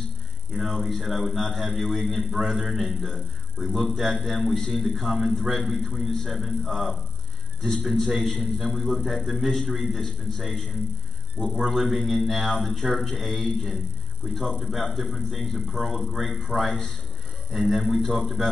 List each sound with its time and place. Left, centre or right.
0.5 s a man's voice: centre
11.3 s a man's voice: centre
11.6 s a man's voice: centre